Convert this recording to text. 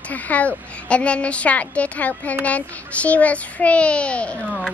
To help, and then the shark did help, and then she was free. Oh.